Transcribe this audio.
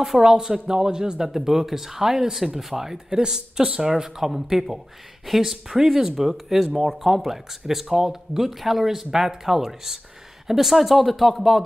Author also acknowledges that the book is highly simplified. It is to serve common people. His previous book is more complex. It is called Good Calories, Bad Calories. And besides all the talk about